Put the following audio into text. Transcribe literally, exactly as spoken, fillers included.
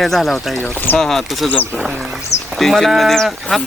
झाला होता ह्याच्यावर. हा हा तसं झालं. तुम्हाला. टेन्शनमध्ये.